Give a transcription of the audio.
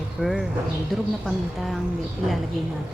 Pepper. Ayan, durog na paminta ang ilalagay natin.